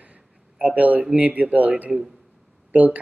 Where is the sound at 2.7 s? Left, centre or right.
Right.